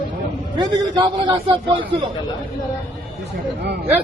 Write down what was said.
వేదికలు కాపలా కాస్తారు పోలీసులు.